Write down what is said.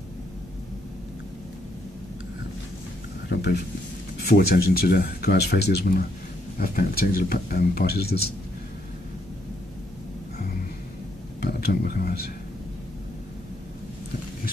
I don't pay full attention to the guys' faces when I have painted particular parties of this, but I don't recognise. He's